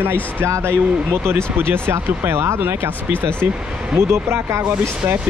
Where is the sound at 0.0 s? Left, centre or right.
Right.